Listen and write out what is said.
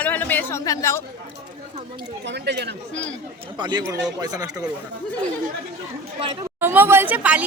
ভালো ভালো মেয়ের সন্ধান দাও। কমেন্টে জানাও। পালিয়ে করবো, পয়সা নষ্ট করবো না। মোমো বলছে পালিয়ে।